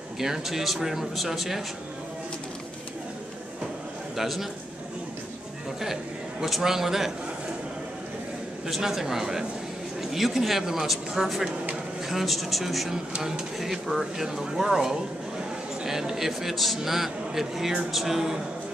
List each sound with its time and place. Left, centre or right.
0.2 s a man's voice: centre
4.2 s a man's voice: centre
6.4 s a man's voice: centre
8.6 s a man's voice: centre